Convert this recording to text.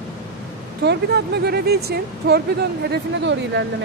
Torpido atma görevi için torpidonun hedefine doğru ilerlemek.